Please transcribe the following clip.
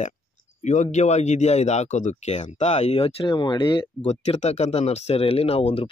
ಯೋಗ್ಯವಾಗಿದೆಯಾ ಇದು ಹಾಕೋದಕ್ಕೆ ಅಂತ ಯೋಚನೆ ಮಾಡಿ ಗೊತ್ತಿರ್ತಕ್ಕಂಥ ನರ್ಸರಿಯಲ್ಲಿ ನಾವು 1 ರೂಪಾಯಿ.